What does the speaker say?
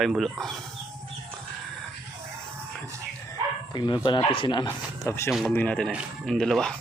Yung bulo. Tingnan pa natin sina ano. Tapos yung kambing natin ay yung dalawa.